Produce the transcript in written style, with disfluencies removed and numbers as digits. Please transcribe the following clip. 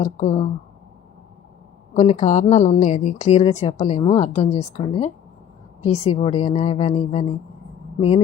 వరకు కొన్ని కారణాలు ఉన్నాయి, అది క్లియర్గా చెప్పలేము, అర్థం చేసుకోండి. పీసీఓడి అని అవని ఇవని మెయిన్.